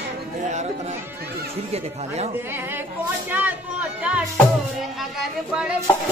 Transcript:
छिल के दिखा लिया। कोचा कोचा टोर अगर बड़।